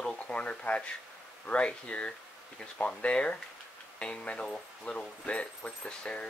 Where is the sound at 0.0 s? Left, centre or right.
Left.